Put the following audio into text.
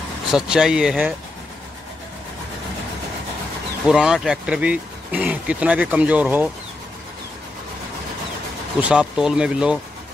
सच्चाई ये है, पुराना ट्रैक्टर भी कितना भी कमज़ोर हो उस आप तोल में भी लो।